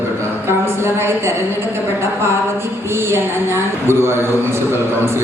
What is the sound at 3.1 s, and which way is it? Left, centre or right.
A woman's voice, right.